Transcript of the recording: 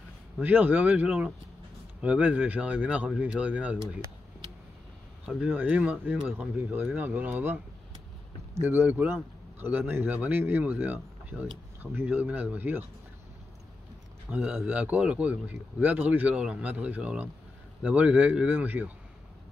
משיח זה יובל של העולם. יובל זה שערי בינה, 50 שערי בינה זה משיח. 50, אמא זה 50 שערי בינה, בעולם הבא, ידוע לכולם, חגת תנאים זה אבנים, אמא זה השערים, 50 שערי בינה זה משיח. אז הכל זה משיח. זה התכלית של העולם. מה התכלית של העולם? לבוא לידי משיח.